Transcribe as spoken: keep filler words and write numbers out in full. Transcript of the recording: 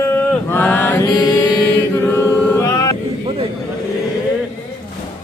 Waheguru.